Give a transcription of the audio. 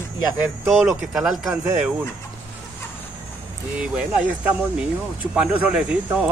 Y hacer todo lo que está al alcance de uno. Y bueno, ahí estamos, mijo, chupando solecito.